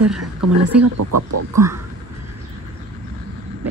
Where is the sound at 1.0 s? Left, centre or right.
Right.